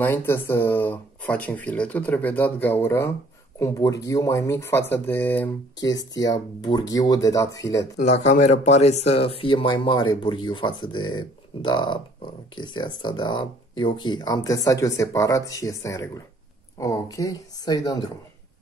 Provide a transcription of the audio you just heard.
Înainte să facem filetul, trebuie dat gaură cu un burghiu mai mic față de chestia burghiul de dat filet. La cameră pare să fie mai mare burghiul față de, da, chestia asta, da, e ok. Am testat eu separat și este în regulă. Ok, să-i dăm drumul.